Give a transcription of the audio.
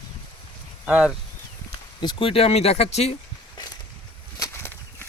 আর স্কুইটে আমি দেখাচ্ছি।